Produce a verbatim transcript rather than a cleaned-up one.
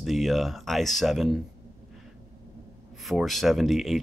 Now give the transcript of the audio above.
The uh, i seven four seventy